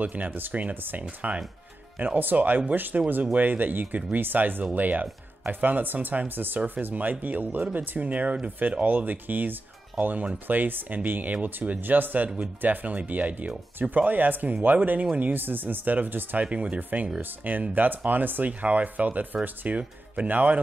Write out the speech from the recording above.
Looking at the screen at the same time. And also, I wish there was a way that you could resize the layout. I found that sometimes the surface might be a little bit too narrow to fit all of the keys all in one place, and being able to adjust that would definitely be ideal. So you're probably asking, why would anyone use this instead of just typing with your fingers? And that's honestly how I felt at first too, but now I don't